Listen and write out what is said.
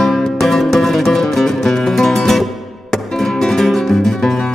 (no speech)